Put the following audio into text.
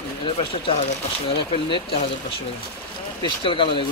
এটা প্রাইসটা 4500 টাকা, র্যাফেল নেট 4500 টাকা, পেস্টাল কালার।